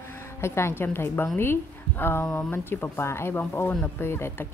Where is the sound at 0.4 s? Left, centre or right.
Left.